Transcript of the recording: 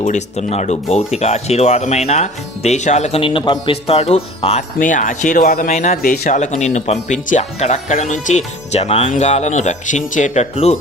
దేవుడిస్తున్నాడు. భౌతిక ఆశీర్వాదమైన దేశాలకు నిన్ను పంపిస్తాడు, ఆత్మీయ ఆశీర్వాదమైన దేశాలకు నిన్ను పంపించి అక్కడక్కడ నుంచి జనాంగాలను రక్షించేటట్లు.